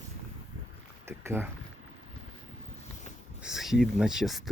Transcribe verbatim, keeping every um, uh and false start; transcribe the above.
Така східна частина.